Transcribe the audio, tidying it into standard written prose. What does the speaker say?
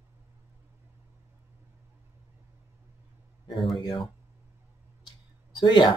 There we go. So yeah,